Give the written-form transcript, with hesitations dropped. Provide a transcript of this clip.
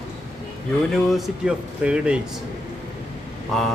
University of third age.